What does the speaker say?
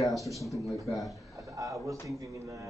Or something like that. I was thinking in.